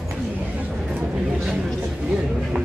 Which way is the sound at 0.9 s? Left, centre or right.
Right.